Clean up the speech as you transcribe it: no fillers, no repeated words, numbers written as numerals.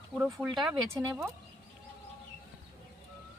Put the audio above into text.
পুরো ফুলটা বেছে নেব।